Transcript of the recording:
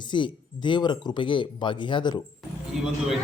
ದೇವರ ಕೃಪೆಗೆ ಭಾಗಿಯಾದರು. ಈ ಒಂದು.